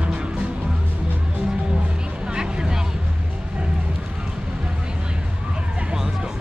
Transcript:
Come on, let's go.